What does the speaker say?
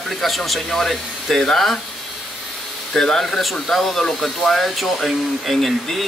Aplicación, señores, te da el resultado de lo que tú has hecho en el día.